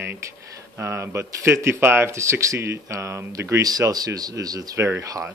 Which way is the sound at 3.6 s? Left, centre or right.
Right.